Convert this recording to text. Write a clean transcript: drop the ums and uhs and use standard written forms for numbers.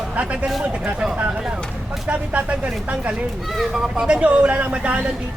Tatanggalin mo, nagsasalita ka lang. Pag sabi tatanggalin, tanggalin. Tingnan nyo, wala nang madaanan dito.